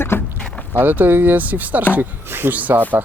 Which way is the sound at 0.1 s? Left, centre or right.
Left.